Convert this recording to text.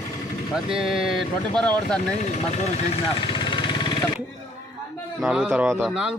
ప్రతి 24 అవర్స్ అన్ని మద్దూరు చేసినారు. 4 తర్వాత. 4.